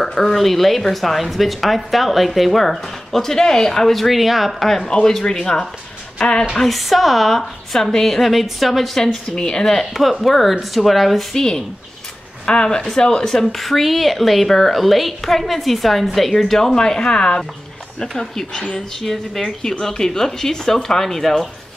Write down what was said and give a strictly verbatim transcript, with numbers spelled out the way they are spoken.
Early labor signs, which I felt like they were. Well, today I was reading up, I'm always reading up, and I saw something that made so much sense to me and that put words to what I was seeing. Um, so some pre-labor, late pregnancy signs that your doe might have. Look how cute she is. She is a very cute little kitty. Look, she's so tiny though.